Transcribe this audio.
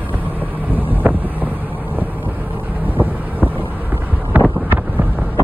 (no speech)